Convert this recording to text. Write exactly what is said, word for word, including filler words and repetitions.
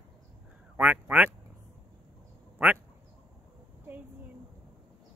Quack, quack. Quack. Daisy and.